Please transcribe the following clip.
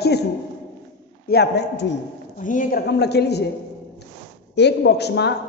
લખીશું એ આપણે જોઈએ. અહીં એક રકમ લખેલી છે. એક બોક્સમાં.